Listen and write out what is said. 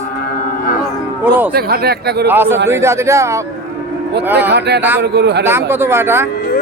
প্রত্যেক হাটে একটা করে। আচ্ছা, দুই দাঁত এটা। প্রত্যেক হাটে একটা করে গরু হাটে। দাম কত বা এটা?